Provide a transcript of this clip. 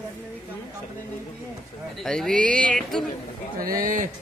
अरे तुम अरे।